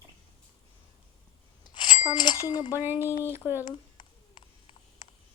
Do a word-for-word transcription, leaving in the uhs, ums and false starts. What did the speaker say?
Pandacino Bananini'yi koyalım.